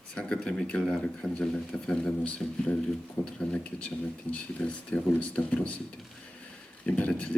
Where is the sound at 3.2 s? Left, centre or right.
Left.